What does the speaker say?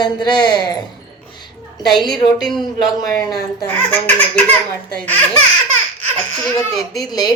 ಅಂದರೆ daily routine vlog ಮಾಡೋಣ ಅಂತ ಅಂದ್ಕೊಂಡು ವಿಡಿಯೋ ಮಾಡ್ತಾ ಇದ್ದೀನಿ. ಆ್ಯಕ್ಚುಲಿ ಇವತ್ತು ಎದ್ದಿದ್ದು ಲೇಟ್.